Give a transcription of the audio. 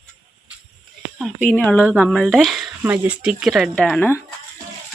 പിന്നെ ഉള്ളത് നമ്മളുടെ മജസ്റ്റിക് റെഡാണ്.